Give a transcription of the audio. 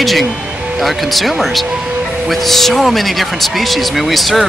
Engaging our consumers with so many different species. I mean, we serve